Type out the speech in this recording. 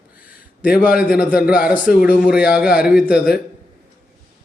தீபாவளி தினத்தன்று அரசு விடுமுறையாக அறிவித்தது.